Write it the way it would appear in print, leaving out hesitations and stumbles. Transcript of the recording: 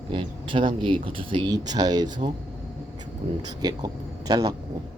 차단기 거쳐서 2차에서 조금 두 개 꺾 잘랐고.